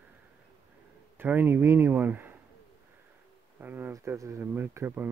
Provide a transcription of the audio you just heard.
Tiny weeny one. I don't know if that is a milk cap or